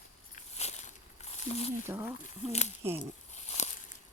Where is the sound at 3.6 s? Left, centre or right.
Centre.